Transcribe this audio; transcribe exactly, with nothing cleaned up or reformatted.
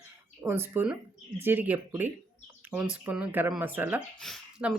ಒಂದು ಸ್ಪೂನು ಜೀರಿಗೆ ಪುಡಿ, ಒಂದು ಸ್ಪೂನು ಗರಂ ಮಸಾಲ. ನಮಗೆ.